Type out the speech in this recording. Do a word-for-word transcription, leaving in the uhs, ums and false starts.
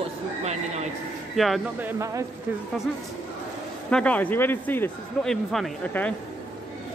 What's Man United? Yeah, not that it matters because it doesn't. Now guys, you ready to see this? It's not even funny, okay?